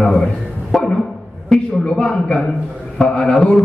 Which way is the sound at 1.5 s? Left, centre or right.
Centre.